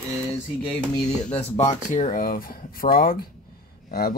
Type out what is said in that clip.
Is he gave me this box here of frog. I